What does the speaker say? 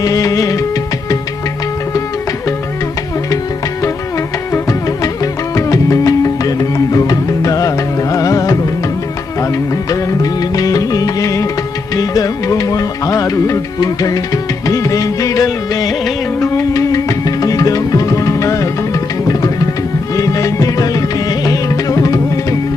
என்றும் நானும் அந்த நீயே நிதமும் உன் அருட்புகழ் நினைந்திடல் வேண்டும். நிதமும் உன் அருட்புகழ் நினைந்திடல் வேண்டும்.